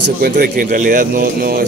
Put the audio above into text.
Se cuenta de que en realidad no.